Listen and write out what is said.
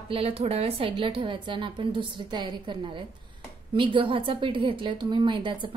आपल्याला थोडा वेळ साईडला ठेवायचा आणि आपण दुसरी तयारी करणार आहे. मी गव्हाचं पीठ घेतलंय, तुम्ही मैद्याचं.